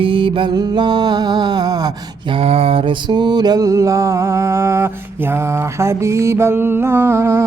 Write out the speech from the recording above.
ഹബീബല്ലാ യാ റസൂലല്ലാ യാ ഹബീബല്ലാ.